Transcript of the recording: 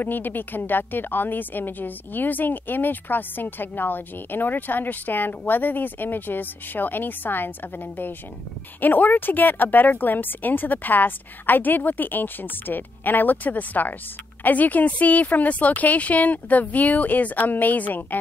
Would need to be conducted on these images using image processing technology in order to understand whether these images show any signs of an invasion. In order to get a better glimpse into the past, I did what the ancients did, and I looked to the stars. As you can see from this location, the view is amazing.